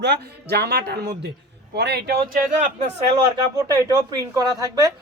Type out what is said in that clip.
পুরা জামাটার মধ্যে। পরে এটা হচ্ছে যে আপনার সালোয়ার কাপড়টা, এটাও প্রিন্ট করা থাকবে।